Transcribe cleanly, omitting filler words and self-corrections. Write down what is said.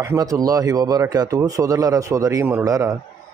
రహ్మతుల్లాహి వబరకాతుహు. సోదరులారా, సోదరీమణులారా,